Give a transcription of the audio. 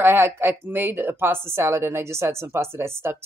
I made a pasta salad and I just had some pasta that stuck.